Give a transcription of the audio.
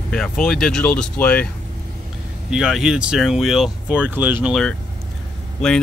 Yeah, fully digital display. You got heated steering wheel, forward collision alert, lane